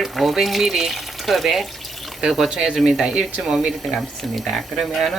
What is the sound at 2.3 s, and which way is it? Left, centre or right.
Speech, centre.